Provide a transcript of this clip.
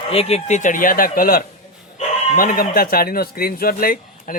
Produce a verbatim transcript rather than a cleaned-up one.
એક એકથી ચડિયાતા colour, મનગમતા સાડીનો screenshot લઈ અને.